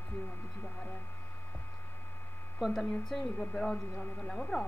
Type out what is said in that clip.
Modificare. Contaminazioni microbiologiche non ne parliamo proprio.